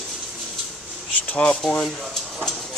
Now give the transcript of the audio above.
Just top one.